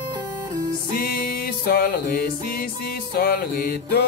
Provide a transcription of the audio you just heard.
Si, sòl, re, si, si, sòl, re, do.